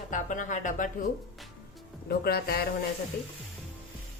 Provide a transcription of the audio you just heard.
आता आपण हा डबा ठेवू ढोकळा तयार होण्यासाठी.